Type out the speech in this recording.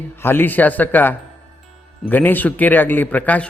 ಹಾಲಿ ಶಾಸಕ ಗಣೇಶ್ ಹುಕ್ಕೇರಿ ಆಗಲಿ, ಪ್ರಕಾಶ್.